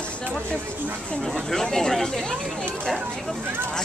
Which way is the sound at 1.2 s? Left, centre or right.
Centre.